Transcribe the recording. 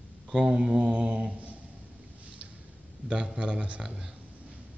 Como da para la sala.